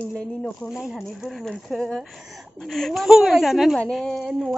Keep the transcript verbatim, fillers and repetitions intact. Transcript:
नोंलायनि न'खौ नायनानै बोरै मोनखो? इमान थगायसुलि माने न'आ।